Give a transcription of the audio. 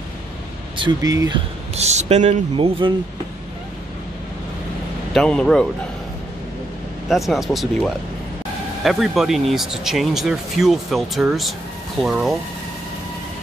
To be spinning, moving down the road. That's not supposed to be wet. Everybody needs to change their fuel filters, plural.